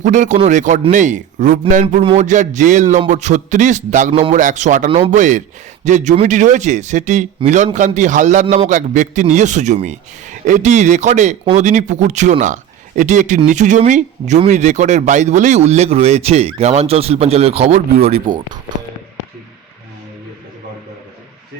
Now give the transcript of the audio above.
পুকুরের কোনো রেকর্ড নেই। রূপনারায়ণপুর মৌজার জেল নম্বর 36, দাগ নম্বর 198-এর যে জমিটি রয়েছে সেটি মিলনকান্তি হালদার নামক এক ব্যক্তির নিজস্ব জমি। এটি রেকর্ডে কোনোদিনই পুকুর ছিল না। এটি একটি নিচু জমি, জমির রেকর্ডের বাইরে বলেই উল্লেখ রয়েছে। গ্রামাঞ্চল শিল্পাঞ্চলের খবর, ব্যুরো রিপোর্ট। ঠিক ইয়ের কাছে, বাড়িপাড়ার কাছে।